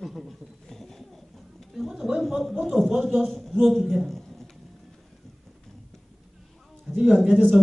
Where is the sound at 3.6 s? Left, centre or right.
Centre.